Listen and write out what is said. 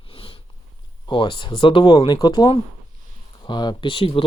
Ось, задоволений котлом. Пишіть, будь